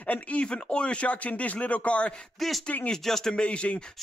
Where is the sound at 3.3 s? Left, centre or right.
Left.